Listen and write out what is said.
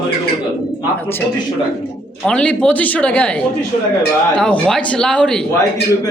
মাত্র 2500 টাকা। অনলি 2500 টাকায়? 2500 টাকায় ভাই। তাও হোয়াইট লাহোরি। হোয়াইট।